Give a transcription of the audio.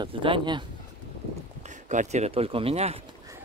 Здание. Квартира только у меня.